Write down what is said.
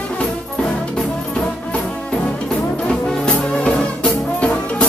(no speech)